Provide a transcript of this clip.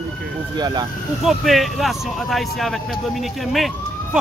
Ouvri a la. Pou koperasyon ant Ayisyen avèk pèp dominiken, men.